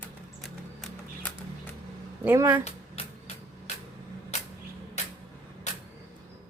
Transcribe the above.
นี่มา